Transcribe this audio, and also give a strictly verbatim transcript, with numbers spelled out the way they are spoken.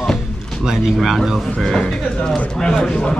Lightning Rondo for.